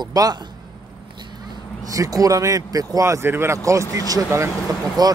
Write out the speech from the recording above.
Pogba. Sicuramente quasi arriverà Kostic dall'Eintracht Francoforte.